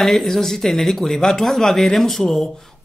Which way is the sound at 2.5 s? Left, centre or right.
Centre.